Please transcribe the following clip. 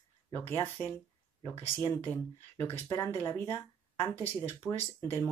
Lo que hacen, lo que sienten, lo que esperan de la vida antes y después del